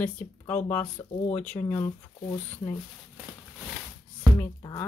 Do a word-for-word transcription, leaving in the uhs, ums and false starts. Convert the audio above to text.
Колбас, очень он вкусный. Сметана.